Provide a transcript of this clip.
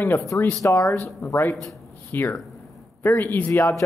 Of three stars right here. Very easy object.